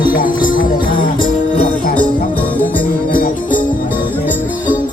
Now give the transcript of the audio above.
อย่างที่เขาได้มาร่วมกันทำบุญในวันนี้นะครับ เป็น